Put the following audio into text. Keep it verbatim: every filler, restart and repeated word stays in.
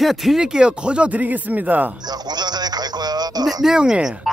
그냥 드릴게요. 거저 드리겠습니다. 야, 공장장이 갈 거야. 네, 네 형님.